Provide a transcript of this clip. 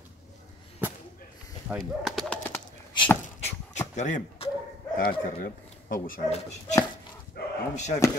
هيني كريم، تعال كرم، هوش عليه. هو مش شايف.